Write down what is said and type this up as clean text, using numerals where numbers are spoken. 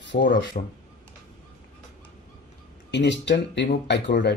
4 option. Instant remove iCloud.